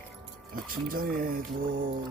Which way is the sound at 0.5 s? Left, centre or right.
Right.